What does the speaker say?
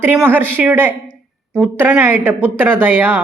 അത്രി മഹർഷിയുടെ പുത്രനായിട്ട് പുത്രതയാ.